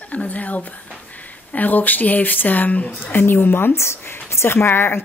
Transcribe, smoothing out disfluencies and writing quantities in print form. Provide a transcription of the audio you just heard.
Aan het helpen. En Rox die heeft een nieuwe mand. Het is zeg maar een